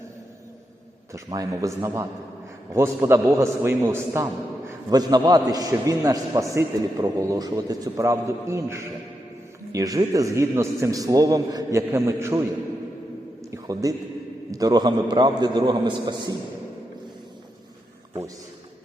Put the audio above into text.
Тож маємо визнавати Господа Бога своїми устами, визнавати, що Він наш Спаситель, і проголошувати цю правду іншим. І жити згідно з цим словом, яке ми чуємо, і ходити дорогами правди, дорогами спасіння. Ось.